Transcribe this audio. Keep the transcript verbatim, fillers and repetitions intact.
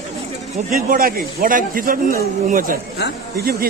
वो खींच बोड़ा की बोड़ा की खींचो उमर। हाँ? खींच।